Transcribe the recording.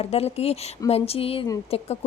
వరదలకి మంచి తిక్క.